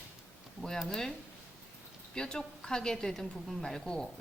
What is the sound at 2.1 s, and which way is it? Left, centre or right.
A woman's voice, centre.